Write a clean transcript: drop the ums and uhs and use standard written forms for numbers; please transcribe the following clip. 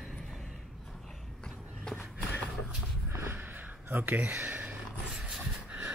Okay.